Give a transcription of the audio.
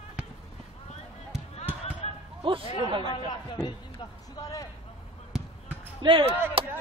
Όχι, ρε μαλάκα. Ναι!